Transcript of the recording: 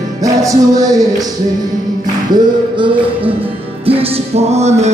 That's the way it seems. Oh, oh, oh. Disappointment.